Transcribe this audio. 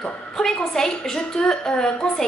Premier conseil, je te conseille